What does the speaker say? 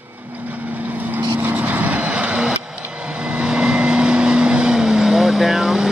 Slow it down.